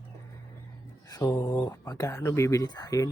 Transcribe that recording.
So, pagka ano, bibili tayo.